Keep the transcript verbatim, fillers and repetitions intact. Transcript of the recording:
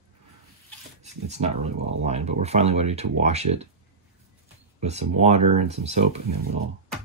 It's, it's not really well aligned, but we're finally ready to wash it with some water and some soap, and then we'll